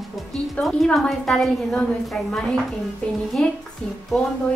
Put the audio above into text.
Un poquito y vamos a estar eligiendo nuestra imagen en PNG sin fondo.